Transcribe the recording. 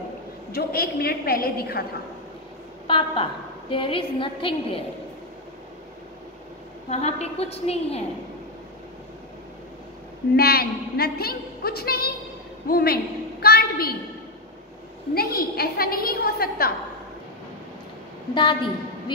जो एक मिनट पहले दिखा था। Papa, there is nothing there. वहाँ पे कुछ नहीं है। मैन, नथिंग, कुछ नहीं। Women, can't be, नहीं, ऐसा नहीं हो सकता। दादी।